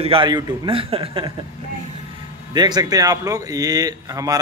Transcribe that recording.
रोजगार यूट्यूब ना। देख सकते हैं आप लोग, ये हमारा।